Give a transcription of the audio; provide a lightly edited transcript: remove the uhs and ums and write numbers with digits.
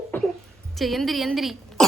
சரி எந்திரி எந்திரி.